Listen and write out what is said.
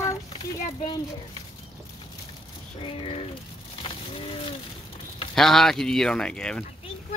To the bender. How high could you get on that, Gavin? I think.